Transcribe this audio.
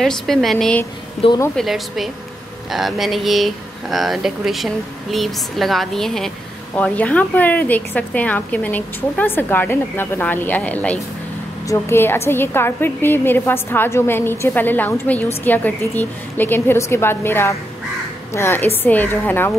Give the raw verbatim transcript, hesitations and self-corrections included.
Pillars पे मैंने दोनों पिलर्स पे आ, मैंने ये डेकोरेशन लीव्स लगा दिए हैं। और यहाँ पर देख सकते हैं आपके मैंने एक छोटा सा गार्डन अपना बना लिया है, लाइक जो कि अच्छा ये कारपेट भी मेरे पास था जो मैं नीचे पहले लाउंज में यूज़ किया करती थी, लेकिन फिर उसके बाद मेरा इससे जो है ना वो।